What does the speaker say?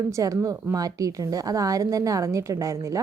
ചേർന്ന് മാറ്റിയിട്ടുണ്ട്. അതാരും തന്നെ അറിഞ്ഞിട്ടുണ്ടായിരുന്നില്ല.